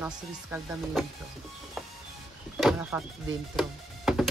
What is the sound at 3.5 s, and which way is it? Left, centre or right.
Music, centre.